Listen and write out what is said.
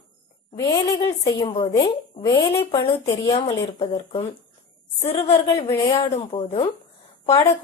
வேலைகள் செய்யும் போது வேலை பளு தெரியாமல் இருப்பதற்கும், சிறுவர்கள் விளையாடும் போதும் பாட.